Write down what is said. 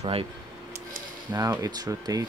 Right now it's rotating.